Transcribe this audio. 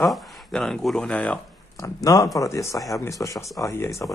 A. إذا نقولوا هنايا عندنا الفرضية الصحيحة بالنسبة للشخص A هي إصابة.